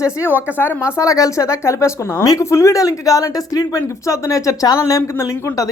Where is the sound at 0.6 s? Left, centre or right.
Left.